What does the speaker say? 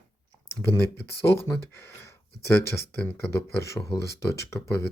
Вони підсохнуть. Оця частинка до першого листочка.